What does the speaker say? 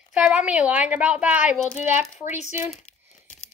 Sorry about me lying about that. I will do that pretty soon.